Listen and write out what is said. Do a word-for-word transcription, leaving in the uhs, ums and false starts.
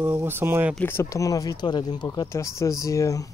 O să mai aplic săptămâna viitoare. Din păcate astăzi.